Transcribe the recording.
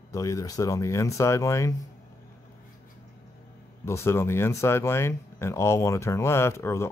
They'll either sit on the inside lane, they'll sit on the inside lane and all want to turn left, or they'll